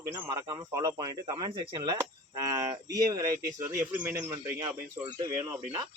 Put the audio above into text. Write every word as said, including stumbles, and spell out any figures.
அப்படின்னா மறக்காமல் ஃபாலோ பண்ணிவிட்டு கமெண்ட் செக்ஷனில் பிஏ வெரைட்டிஸ் வந்து எப்படி மெயின்டைன் பண்ணுறீங்க அப்படின்னு சொல்லிட்டு வேணும் அப்படின்னா.